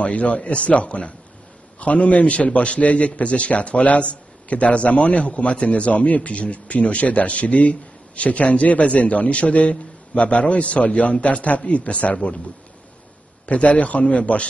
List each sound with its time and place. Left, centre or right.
0.0 s a man's voice: left
13.5 s a man's voice: left